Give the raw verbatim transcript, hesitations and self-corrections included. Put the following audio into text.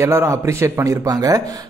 எல்லாரும் அப்ரிஷியேட் பண்ணியிருப்பாங்க.